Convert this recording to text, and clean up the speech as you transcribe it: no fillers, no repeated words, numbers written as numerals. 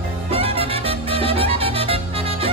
(no speech)